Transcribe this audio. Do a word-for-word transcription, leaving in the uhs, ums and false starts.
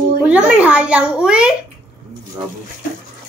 Wala may halang, uy. Bravo.